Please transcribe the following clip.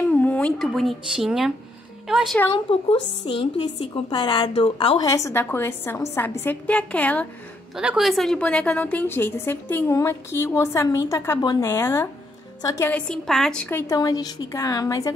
É muito bonitinha. Eu achei ela um pouco simples se comparado ao resto da coleção, sabe? Sempre tem aquela. Toda coleção de boneca não tem jeito. Sempre tem uma que o orçamento acabou nela. Só que ela é simpática, então a gente fica: "Ah, mas ela